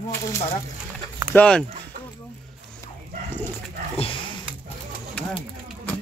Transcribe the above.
Saan?